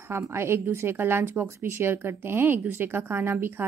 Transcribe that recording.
हम एक दूसरे का लंच बॉक्स भी शेयर करते हैं, एक दूसरे का खाना भी खा।